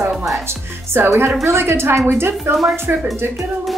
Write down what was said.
much. So we had a really good time. We did film our trip. It did get a little